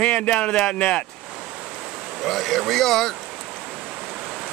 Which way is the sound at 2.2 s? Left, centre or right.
Centre.